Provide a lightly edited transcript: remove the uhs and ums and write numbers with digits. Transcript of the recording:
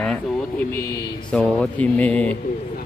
โสทิเม โสทิเม ตุ